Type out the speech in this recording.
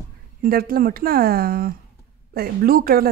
இந்த இடத்துல மட்டும் நான் ப்ளூ கலரில்.